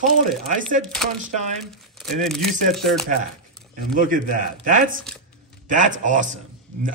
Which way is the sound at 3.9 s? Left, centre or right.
Right.